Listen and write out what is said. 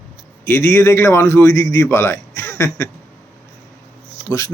এদিকে দেখলে মানুষ ওই দিক দিয়ে পালায়। প্রশ্ন।